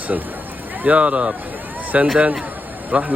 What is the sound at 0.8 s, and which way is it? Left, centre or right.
Speech, right.